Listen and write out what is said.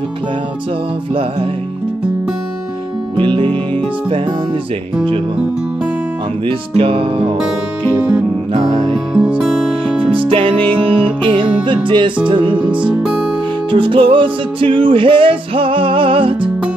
Clouds of light, Willie's found his angel on this God-given night. From standing in the distance, draws closer to his heart.